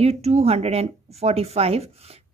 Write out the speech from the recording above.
245.